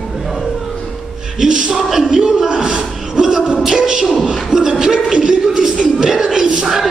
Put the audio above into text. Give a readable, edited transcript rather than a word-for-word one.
You start a new life with a potential, with the great iniquities embedded inside.